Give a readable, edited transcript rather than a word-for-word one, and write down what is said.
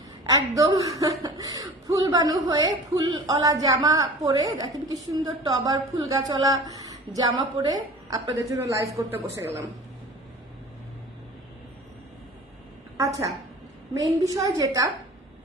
একদম ফুলবানু হয়ে ফুলওয়ালা জামা পরে, দেখেন কি সুন্দর টবার ফুল গাছওয়ালা জামা পরে আপনাদের জন্য লাইভ করতে বসে গেলাম। আচ্ছা, মেইন বিষয় যেটা,